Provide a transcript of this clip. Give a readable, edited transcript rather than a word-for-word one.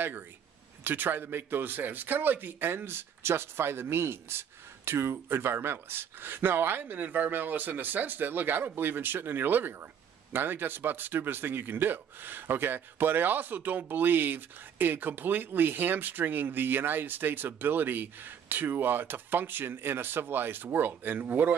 To try to make those, it's kind of like the ends justify the means to environmentalists. Now, I'm an environmentalist in the sense that, look, I don't believe in shitting in your living room. I think that's about the stupidest thing you can do, okay? But I also don't believe in completely hamstringing the United States' ability to function in a civilized world. And what do